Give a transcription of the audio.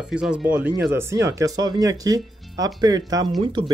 Fiz umas bolinhas assim, ó, que é só vir aqui apertar muito bem.